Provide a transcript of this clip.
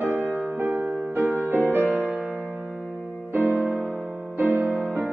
(no speech)